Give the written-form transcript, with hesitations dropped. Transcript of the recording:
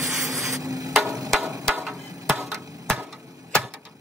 (no speech)